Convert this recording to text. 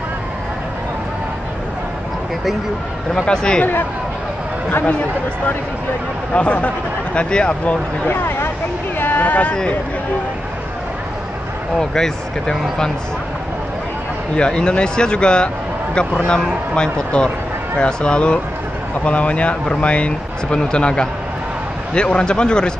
Oke, thank you. Terima kasih. Terima kasih. Terus story videonya. Oh, nanti upload juga. Ya, thank you ya. Terima kasih. Oh guys, ketemu fans. Iya, Indonesia juga gak pernah main kotor. Kayak selalu apa namanya bermain sepenuh tenaga. Jadi orang Jepang juga.